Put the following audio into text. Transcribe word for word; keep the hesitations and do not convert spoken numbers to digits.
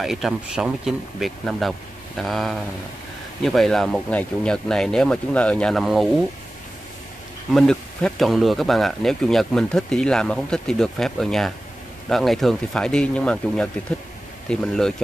bảy trăm sáu mươi chín Việt Nam đồng. Đó. Như vậy là một ngày chủ nhật này nếu mà chúng ta ở nhà nằm ngủ, mình được phép chọn lựa các bạn ạ. Nếu chủ nhật mình thích thì đi làm, mà không thích thì được phép ở nhà. Đó, ngày thường thì phải đi, nhưng mà chủ nhật thì thích thì mình lựa chọn.